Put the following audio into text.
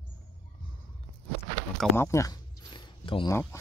Câu móc nha, câu móc.